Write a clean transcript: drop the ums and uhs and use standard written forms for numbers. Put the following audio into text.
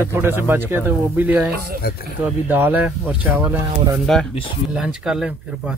थोड़े से बच गए थे, वो भी ले आए। तो अभी दाल है और चावल है और अंडा है। लंच कर लें, फिर बात।